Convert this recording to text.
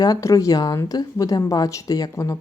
Для троянд будемо бачити, як воно.